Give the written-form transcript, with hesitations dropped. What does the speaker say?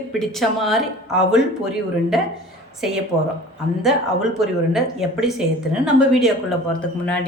பிடிச்ச மாதிரி அவல் பொரி உருண்டை செய்ய போகிறோம். அந்த அவல் பொரி உருண்டை எப்படி செய்யறதுன்னு நம்ம வீடியோக்குள்ளே போகிறதுக்கு முன்னாடி.